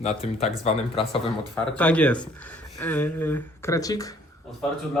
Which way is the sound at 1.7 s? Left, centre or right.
Centre.